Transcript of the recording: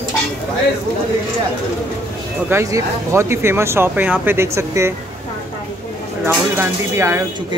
और गाइस ये बहुत ही फेमस शॉप है, यहाँ पे देख सकते हैं राहुल गांधी भी आए चुके।